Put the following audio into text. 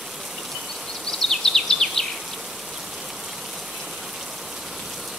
(no speech)